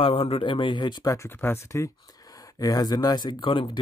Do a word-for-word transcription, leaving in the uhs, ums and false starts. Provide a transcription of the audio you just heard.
five hundred milliamp hour battery capacity. It has a nice ergonomic